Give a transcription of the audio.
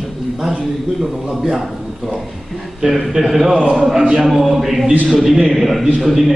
L'immagine di quello non l'abbiamo purtroppo. Però abbiamo il disco di Nebra, il disco di